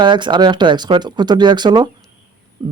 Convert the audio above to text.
X আর একটা x, কতটি x হলো?